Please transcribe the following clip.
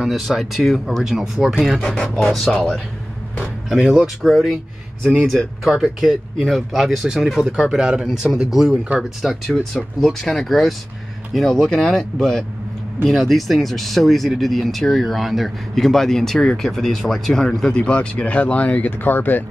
On this side too, original floor pan, all solid. I mean, it looks grody because it needs a carpet kit. You know, obviously somebody pulled the carpet out of it and some of the glue and carpet stuck to it, so it looks kind of gross, you know, looking at it. But you know, these things are so easy to do the interior on. There, you can buy the interior kit for these for like 250 bucks. You get a headliner, you get the carpet.